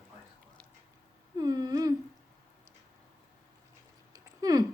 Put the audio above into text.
อืม